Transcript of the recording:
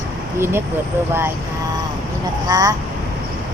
P Network Worldwide ค่ะ นี่นะคะ